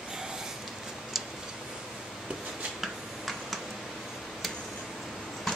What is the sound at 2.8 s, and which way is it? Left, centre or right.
Tick-tock, centre.